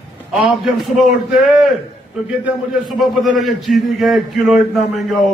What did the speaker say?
آپ جب صبح اٹھتے ہیں تو کہتے ہیں مجھے صبح پتہ لگے چینی کا 1 کلو اتنا مہنگا ہو۔